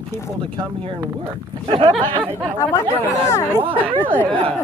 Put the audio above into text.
People to come here and work. I wonder why. Really? Yeah.